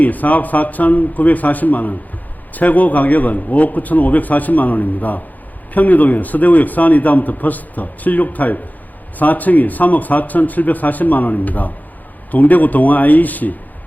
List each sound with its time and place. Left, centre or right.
0.0 s a man's voice: left